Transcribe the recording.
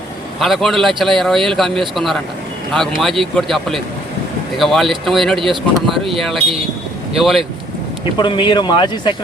11,20,000కి అమ్మేసుకున్నారంట. నాకు మాజీకి కూడా చెప్పలేదు. ఇక వాళ్ళు ఇష్టమైనట్టు చేసుకుంటున్నారు, వీళ్ళకి ఇవ్వలేదు. ఇప్పుడు మీరు మాజీ సెక్రటరీ.